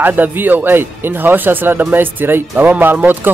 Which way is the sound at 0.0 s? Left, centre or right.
Right.